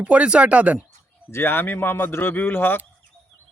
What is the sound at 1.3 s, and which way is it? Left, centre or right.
Speech, left.